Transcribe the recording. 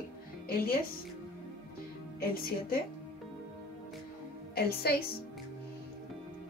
El 10, el 7, el 6.